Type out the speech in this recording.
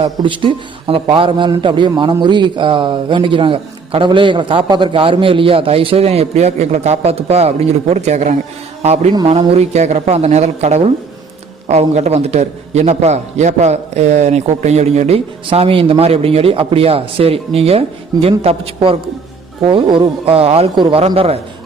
பிடிச்சிட்டு அந்த பாறை மேலே நின்னுட்டு அப்படியே மனமுறி வேண்டிக்கிறாங்க. கடவுளே எங்களை காப்பாற்றுறதுக்கு யாருமே இல்லையா, தயவுசெய்து என்னை எப்படியா எங்களை காப்பாற்றுப்பா அப்படின்னு சொல்லி போட்டு கேட்குறாங்க. அப்படின்னு மனமுறி கேட்குறப்ப அந்த நேரத்தில் கடவுள் அவங்ககிட்ட வந்துட்டார். என்னப்பா ஏப்பா என்னை கூப்பிட்டீங்க அப்படின்னு சொல்லி, சாமி இந்த மாதிரி அப்படின்னு சொல்லி, அப்படியா சரி நீங்கள் இங்கேருந்து தப்பிச்சு போகிறக்கு போது ஒரு ஆளுக்கு ஒரு வரம் தர்றேன்.